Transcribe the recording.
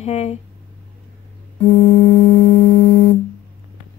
हैं।